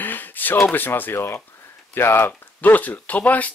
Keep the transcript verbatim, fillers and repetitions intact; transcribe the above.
勝負しますよ。じゃあ、どうしよう。飛ばし